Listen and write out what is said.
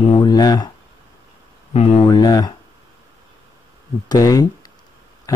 Moulin, moulin. D.